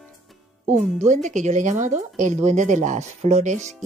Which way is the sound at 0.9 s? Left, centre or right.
Right.